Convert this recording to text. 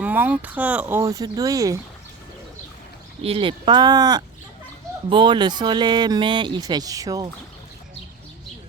Montre aujourd'hui. Il n'est pas beau le soleil, mais il fait chaud.